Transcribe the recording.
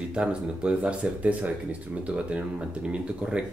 Y nos puedes dar certeza de que el instrumento va a tener un mantenimiento correcto.